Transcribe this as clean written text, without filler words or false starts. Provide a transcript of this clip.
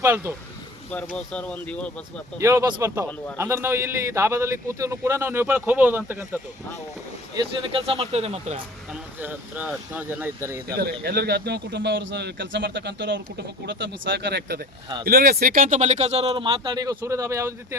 ನೇಪಾಳದ್ದು. ಬರ್ಬೋದು ಸರ್, ಒಂದು 7 ಬಸ್ ಬರ್ತಾವ. 7 ಬಸ್ ಬರ್ತಾವ. ಅಂದ್ರೆ ನಾವು ಇಲ್ಲಿ ಧಾಬಾದಲ್ಲಿ ಕೂತಿದ್ರು ಕೂಡ ನಾವು ನೇಪಾಳಕ್ಕೆ ಹೋಗ್ಬೋದು ಅಂತಕ್ಕಂಥದ್ದು. ಹಾಂ, ಹೋಗ್ಬೋದು ಸರ್. ಎಷ್ಟು ಜನ ಕೆಲಸ ಮಾಡ್ತಾ ಇದೆ ಮಾತ್ರ? ನಮ್ಮ ಹತ್ರ 17 ಜನ ಇದ್ದಾರೆ. ಇದ್ದಾರೆ. ಎಲ್ಲರಿಗೆ 17 ಕುಟುಂಬ ಅವರು ಕೆಲಸ ಮಾಡ್ತಕ್ಕಂಥವ್ರು, ಅವ್ರ ಕುಟುಂಬ ಕೂಡ ತಮಗೆ ಸಹಕಾರಿ ಆಗ್ತದೆ. ಇಲ್ಲಿವರೆಗೆ ಶ್ರೀಕಾಂತ್ ಮಲ್ಲಿಕಾರ್ಜುನ್ ಅವರು ಮಾತನಾಡಿ, ಈಗ ಸೂರ್ಯ ಧಾಬಾ ಯಾವ ರೀತಿ.